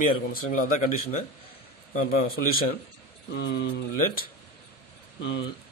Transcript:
இருக்கணும், சரிங்களா? அதான் கண்டிஷனு. அப்போ சொல்யூஷன், let.